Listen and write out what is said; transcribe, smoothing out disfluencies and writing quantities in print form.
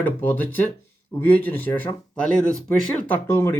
പുതച്ച് ഉപയോഗിച്ചതിന് ശേഷം തലയൊരു സ്പെഷ്യൽ തട്ടവും കൂടി.